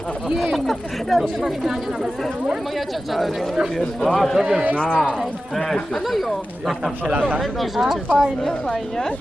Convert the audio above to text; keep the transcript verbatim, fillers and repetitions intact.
Moja ciocia Darek. A, to znam. Cześć. No jo. Jak tam się lata? A, fajnie, fajnie.